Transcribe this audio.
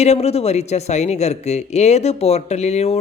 വീരമൃത്യു വരിച്ച സൈനികർക്ക് ഏത് പോർട്ടലിലൂടെ?